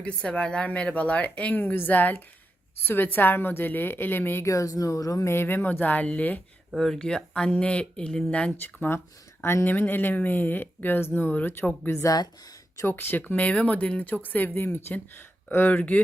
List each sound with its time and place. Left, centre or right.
0.0 s speech: centre; by 4.4 s left
4.4 s speech: left
5.2 s speech: left
6.7 s speech: centre
8.6 s speech: left
9.6 s speech: left
12.0 s speech: left
12.8 s speech: left
15.5 s speech: left